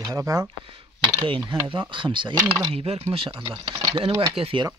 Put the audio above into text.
4، وكاين هذا 5. يعني الله يبارك ما شاء الله، الأنواع كثيرة.